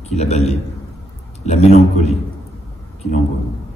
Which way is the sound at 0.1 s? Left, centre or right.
Left.